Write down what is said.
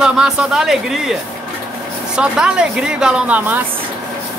Da massa só dá alegria. Só dá alegria o galão da massa.